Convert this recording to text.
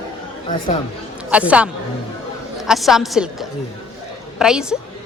Assam. Assam silk. Price?